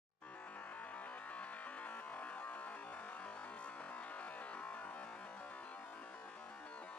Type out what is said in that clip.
(no speech)